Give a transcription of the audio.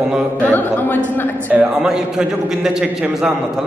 Onu da yapalım. Amacını açık. Evet, ama ilk önce bugün ne çekeceğimizi anlatalım.